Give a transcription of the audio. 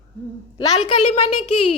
লাল কালি মানে কি?